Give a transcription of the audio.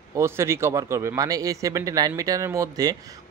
ও হচ্ছে রিকভার করবে। মানে এই 79 মিটারের মধ্যে।